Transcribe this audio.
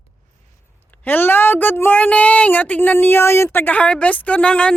Hello, good morning! At tingnan niyo yung taga-harvest ko ng ano.